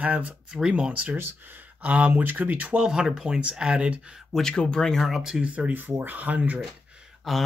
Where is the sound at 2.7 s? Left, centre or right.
Centre.